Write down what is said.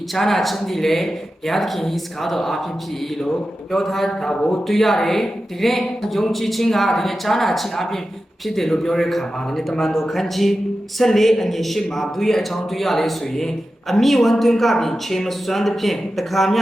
ကြားနာခြင်းသည်လည်း ဘုရားသခင်၏ စကားတော်အားဖြင့် ဖြစ်၏လို့ ပြောထားတာကို တွေ့ရတယ်။ ဒီနေ့ ယုံကြည်ခြင်းက ဒီနေ့ ကြားနာခြင်းအားဖြင့် ဖြစ်တယ်လို့ ပြောတဲ့အခါမှာ ဒီနေ့ တမန်တော်ခန်းကြီး 14 အငယ် 8 မှာ ဘယ်သူရဲ့အကြောင်း တွေ့ရလဲဆိုရင် အမိဝမ်းတွင်းကပင် ခြေမစွမ်းသဖြင့် တခါမျှ